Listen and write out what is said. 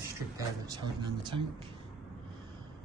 Strip there that's holding on the tank.